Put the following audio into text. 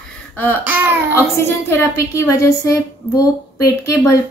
Oxygen therapy की वजह से वो पेट के बल।